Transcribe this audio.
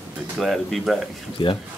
Glad to be back. Yeah.